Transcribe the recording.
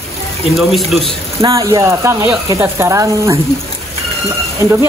Indomie sedus. Nah iya Kang, ayo kita sekarang Indomie.